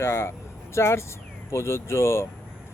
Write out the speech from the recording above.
Charge প্রযোজ্য।